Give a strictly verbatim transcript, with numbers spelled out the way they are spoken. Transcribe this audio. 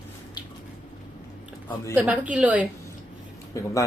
เอาดี เกิดมาก็กินเลย เป็นกำลัง